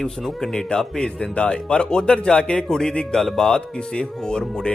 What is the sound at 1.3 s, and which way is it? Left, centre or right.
Speech, left.